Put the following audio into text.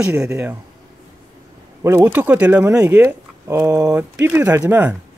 돼야 돼요. 원래 auto cut 되려면은 이게 삐삐도 달지만.